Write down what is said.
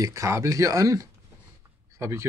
Die Kabel hier an. Das habe ich